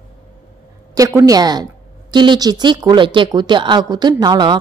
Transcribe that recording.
Ces kuv niam cia li tsis txib kuv lawm ces kuv tias aw kuv twb hnov lawm.